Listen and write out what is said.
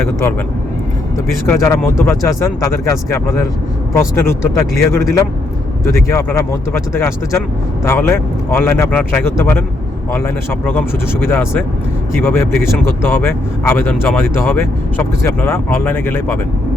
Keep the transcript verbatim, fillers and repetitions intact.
করতে পারবেন। তো বিশেষ করে যারা মধ্যপ্রাচ্যে আছেন, তাদেরকে আজকে আপনাদের প্রশ্নের উত্তরটা ক্লিয়ার করে দিলাম। যদি কেউ আপনারা মধ্যপ্রাচ্য থেকে আসতে চান, তাহলে অনলাইনে আপনারা ট্রাই করতে পারেন। অনলাইনে সব রকম সুযোগ সুবিধা আছে, কীভাবে অ্যাপ্লিকেশন করতে হবে, আবেদন জমা দিতে হবে, সব কিছু আপনারা অনলাইনে গেলেই পাবেন।